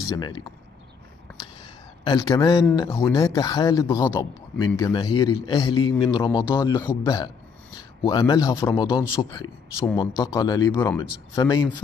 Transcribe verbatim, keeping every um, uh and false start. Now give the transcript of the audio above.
الزمالك. قال كمان هناك حالة غضب من جماهير الأهلي من رمضان لحبها وأملها في رمضان صبحي، ثم انتقل لبيراميدز، فما ينفع.